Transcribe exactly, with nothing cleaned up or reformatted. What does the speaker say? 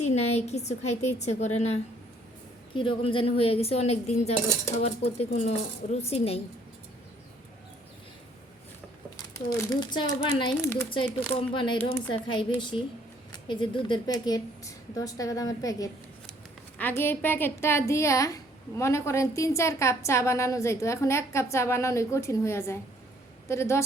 নাই, কিছু খাইতে ইচ্ছে করে না, কীরকম যেন হয়ে গেছে। অনেক দিন যাবৎ খাওয়ার প্রতি কোনো রুচি নাই। তো দুধ চাও বানাই, দুধ চা একটু কম বানাই, রং চা খাই বেশি। এই যে দুধের প্যাকেট, দশ টাকা দামের প্যাকেট। আগে এই প্যাকেটটা দিয়া মনে করেন তিন চার কাপ চা বানানো যাইতো, এখন এক কাপ চা বানানোই কঠিন হয়ে যায়। তো দশ।